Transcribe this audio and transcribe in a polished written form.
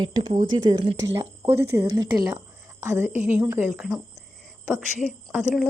കേട്ട് പൂതി തീർന്നിട്ടില്ല, കൊതി തീർന്നിട്ടില്ല. അത് ഇനിയും കേൾക്കണം. പക്ഷേ അതിനുള്ള